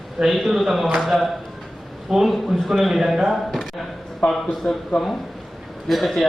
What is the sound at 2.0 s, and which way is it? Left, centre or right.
A man's voice, centre.